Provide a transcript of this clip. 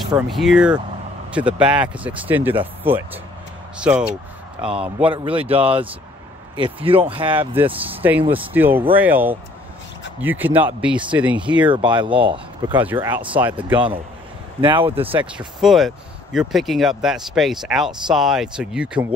From here to the back is extended a foot. So what it really does, if you don't have this stainless steel rail, you cannot be sitting here by law because you're outside the gunnel. Now with this extra foot, you're picking up that space outside so you can